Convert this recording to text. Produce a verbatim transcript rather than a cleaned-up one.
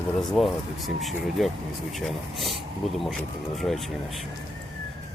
Розлагоди. Всім щиро дякую, звичайно. Будемо жити, незважаючи ні на що.